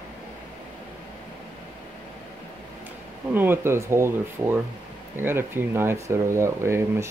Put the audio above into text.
I don't know what those holes are for. I got a few knives that are that way.